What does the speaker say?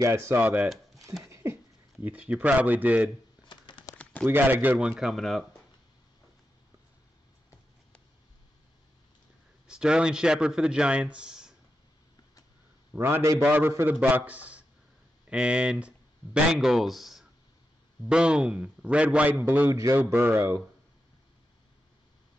Guys saw that. You probably did. We got a good one coming up. Sterling Shepard for the Giants. Ronde Barber for the Bucks. And Bengals. Boom. Red, white, and blue, Joe Burrow.